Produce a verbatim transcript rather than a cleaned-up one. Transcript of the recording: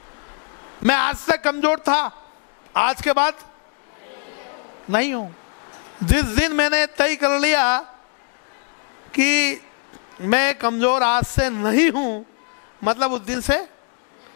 मैं आज तक कमजोर था, आज के बाद नहीं हूं। जिस दिन मैंने तय कर लिया कि मैं कमजोर आज से नहीं हूं, मतलब उस दिन से।